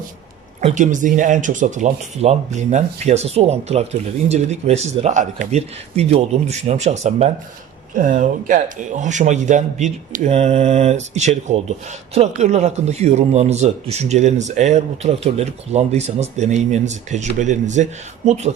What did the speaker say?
Ülkemizde yine en çok satılan, tutulan, bilinen, piyasası olan traktörleri inceledik ve sizlere harika bir video olduğunu düşünüyorum. Şahsen ben hoşuma giden bir içerik oldu. Traktörler hakkındaki yorumlarınızı, düşüncelerinizi, eğer bu traktörleri kullandıysanız deneyimlerinizi, tecrübelerinizi mutlaka